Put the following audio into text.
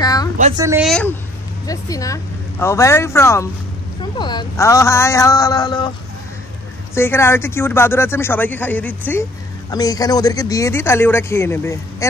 What's your name? Justina. Oh, where are you from? From Poland. Oh, hi, hello, hello, hello. So এখানে আরেকটা cute বাদুর আছে, আমি সবাইকে খাইয়ে দিচ্ছি। আমি এখানে ওদেরকে দিয়ে দিই, তাহলে ওরা খেয়ে নেবে।